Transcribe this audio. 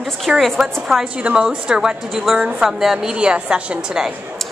I'm just curious, what surprised you the most, or what did you learn from the media session today?